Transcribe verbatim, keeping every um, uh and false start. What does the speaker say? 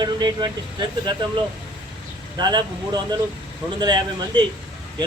ఉండేటువంటి స్ట్రెంత్ గతంలో దాదాపు మూడు వందలు రెండు వందల యాభై మంది.